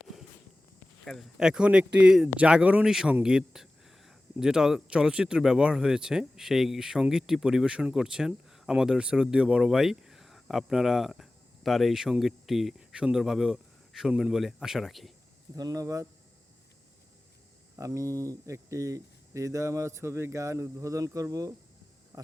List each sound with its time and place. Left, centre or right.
1.0 s speech: centre
1.4 s speech: centre
2.8 s speech: centre
15.5 s speech: right
17.7 s speech: right
22.1 s hum: right